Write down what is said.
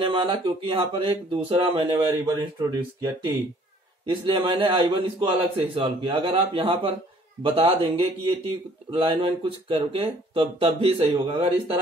माना क्योंकि यहाँ पर एक दूसरा मैंने वेरिएबल इंट्रोड्यूस किया टी, इसलिए मैंने I1 इसको अलग से ही सॉल्व किया। अगर आप यहाँ पर बता देंगे कि ये T line wine कुछ करके तो तब भी सही होगा। अगर इस तरह।